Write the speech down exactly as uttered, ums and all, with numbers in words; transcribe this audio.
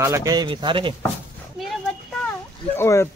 लगे भी सारे। मेरा बच्चा। ओए।